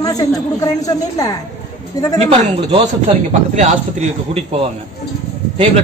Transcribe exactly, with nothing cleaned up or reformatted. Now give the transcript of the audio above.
செஞ்சு கொடுக்குறேன்னு சொன்னில்ல. இங்க பாருங்க, உங்களுக்கு ஜோசப் சார் இங்க பக்கத்துலேயே ஆஸ்பத்திரி இருக்கு, கூட்டிட்டு போவாங்க. டேப்லெட்.